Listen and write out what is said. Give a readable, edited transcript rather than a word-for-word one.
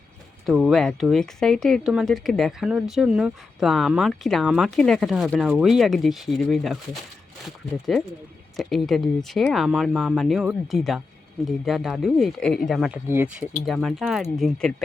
তো এত এক্সাইটেড তোমাদেরকে দেখানোর জন্য, তো আমার কি আমাকে দেখাতে হবে না, ওই আগে দেখিয়ে দেবে। দেখো খুলেছে। তো এইটা দিয়েছে আমার মা, মানে ওর দিদা, দিদা দাদু এই জামাটা দিয়েছে, এই জামাটা আর জিন্সের প্যান্ট।